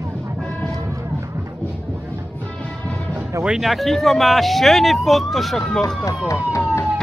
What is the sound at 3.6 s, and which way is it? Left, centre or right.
Speech, centre.